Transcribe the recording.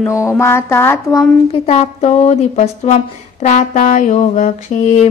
No माता त्वं पिताप्तोदिपस्त्वं त्राता योगक्षेम।